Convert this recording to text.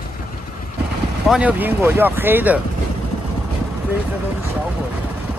黄牛苹果要黑的，这一只都是小果子。